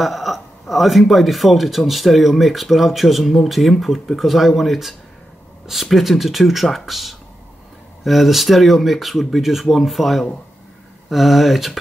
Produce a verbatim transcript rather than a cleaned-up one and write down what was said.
I think by default it's on stereo mix, but I've chosen multi-input because I want it split into two tracks. Uh, the stereo mix would be just one file. Uh, it's a